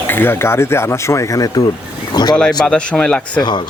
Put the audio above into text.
গাড়িতে আনার সময় এখানে একটু ঘষা লাগছে। গলায় বাঁধার সময় লাগছে। হ্যাঁ।